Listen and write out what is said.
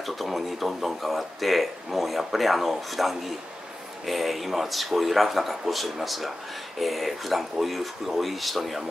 とともにどんどん変わって、もうやっぱり普段着、今私こういうラフな格好をしておりますが、普段こういう服が多い人にはも